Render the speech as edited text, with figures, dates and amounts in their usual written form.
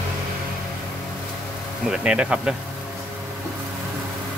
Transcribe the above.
มืดแน่เด้อครับเด้อ